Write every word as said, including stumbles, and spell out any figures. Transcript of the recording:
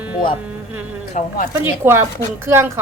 บวบ อืม เขาฮอด เพิ่นสิ เห็ด คั่วปรุงเครื่องเขา